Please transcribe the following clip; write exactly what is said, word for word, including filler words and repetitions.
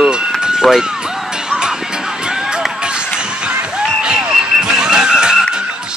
White.